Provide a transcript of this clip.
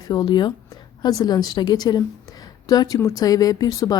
Oluyor. Hazırlanışına geçelim. 4 yumurtayı ve 1 su